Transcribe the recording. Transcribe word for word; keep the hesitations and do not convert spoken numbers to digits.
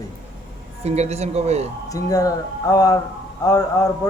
Finger দিয়েছেন কবে? Finger hour hour hour পর।